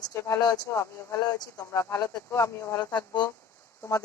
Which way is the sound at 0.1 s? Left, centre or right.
Left.